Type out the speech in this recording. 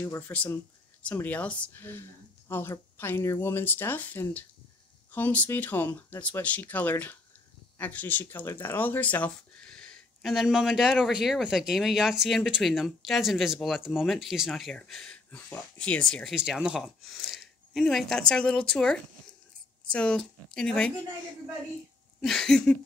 Or for somebody else. All her Pioneer Woman stuff and Home Sweet Home. That's what she colored. Actually, she colored that all herself. And then Mom and Dad over here with a game of Yahtzee in between them. Dad's invisible at the moment. He's not here. Well, he is here. He's down the hall. Anyway, that's our little tour. So, anyway. Have a good night, everybody.